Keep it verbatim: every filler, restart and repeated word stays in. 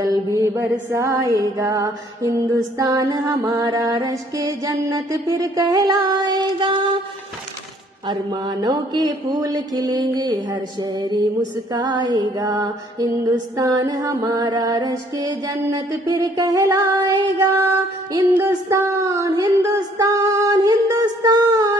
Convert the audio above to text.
भी बरसाएगा। हिंदुस्तान हमारा रश्के जन्नत फिर कहलाएगा। अरमानों के फूल खिलेंगे, हर शहरी मुस्काएगा। हिंदुस्तान हमारा रश्के जन्नत फिर कहलाएगा। हिंदुस्तान, हिंदुस्तान, हिंदुस्तान।